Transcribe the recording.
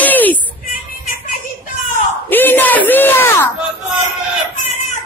Είναι βία!